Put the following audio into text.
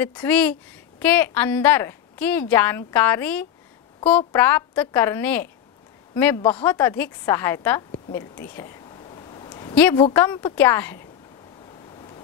पृथ्वी के अंदर की जानकारी को प्राप्त करने में बहुत अधिक सहायता मिलती है। ये भूकंप क्या है?